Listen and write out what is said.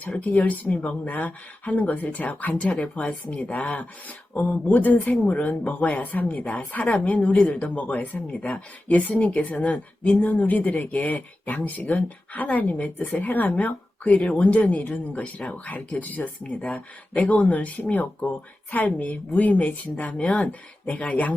저렇게 열심히 먹나 하는 것을 제가 관찰해 보았습니다. 모든 생물은 먹어야 삽니다. 사람인 우리들도 먹어야 삽니다. 예수님께서는 믿는 우리들에게 양식은 하나님의 뜻을 행하며 그 일을 온전히 이루는 것이라고 가르쳐 주셨습니다. 내가 오늘 힘이 없고 삶이 무의미해진다면 내가